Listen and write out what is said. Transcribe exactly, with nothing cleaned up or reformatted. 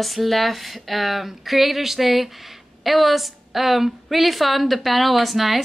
Left um, Creators Day. It was um, really fun. The panel was nice.